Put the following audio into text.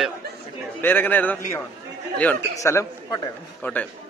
പേരെങ്ങനെയായിരുന്നു? Leon. Leon. സ്ഥലം? കോട്ടയം. കോട്ടയം.